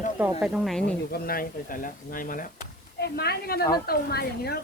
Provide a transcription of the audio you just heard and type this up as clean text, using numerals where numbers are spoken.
ต่อไปตรงไหนนี่ อยู่กับนายไปใส่แล้วนายมาแล้ว เอ๊ะไม้นี่ทำไมมันตรงมาอย่างนี้นะ